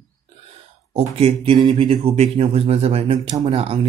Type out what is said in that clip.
अके, दिनैनि भिडिअखौ बेखिनियाव फोजोबनाय जाबाय। नोंथांमोना आंनि।